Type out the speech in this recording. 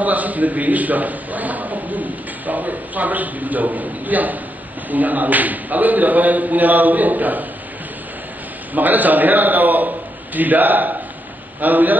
Konsentrasi di negeri ini sudah lama atau belum sampai sebegitu jauhnya. Itu yang punya naluri. Kalau yang tidak punya naluri ya udah. Makanya jangan heran kalau tidak nalurinya.